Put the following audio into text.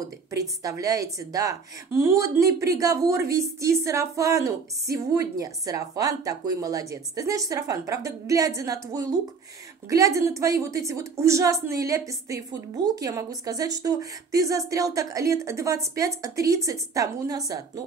Представляете, да, модный приговор вести сарафану. Сегодня сарафан такой молодец. Ты знаешь, сарафан, правда, глядя на твой лук, глядя на твои вот эти вот ужасные ляпистые футболки, я могу сказать, что ты застрял так лет 25-30 тому назад. Ну,